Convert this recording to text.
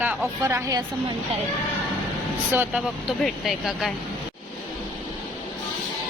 Offer आहे असं म्हणताय. सो आता बघतो भेटतंय का काय.